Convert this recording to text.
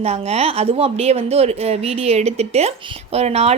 அதுவும் அப்படியே வந்து ஒரு வீடியோ எடுத்துட்டு ஒரு 4.